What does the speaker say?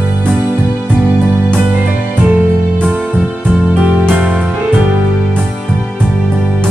(no speech)